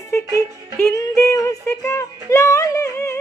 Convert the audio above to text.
उसकी, हिंदी उसका लाल है।